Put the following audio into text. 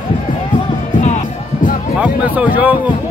Mal começou o jogo.